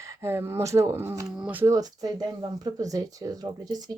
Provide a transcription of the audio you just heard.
Можливо, в цей день вам пропозицію зроблять.